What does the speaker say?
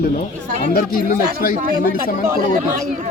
అందరికీ ఇల్లు ఎక్స్ట్రా ఇల్లు ఇస్తామని కూలగొట్టారు.